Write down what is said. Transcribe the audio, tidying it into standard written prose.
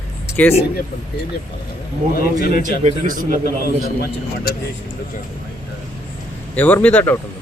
Case 3 రోజుల నుంచి బెదిరిస్తున్నది nomination. ఎవరి మీద డౌట్ ఉంది?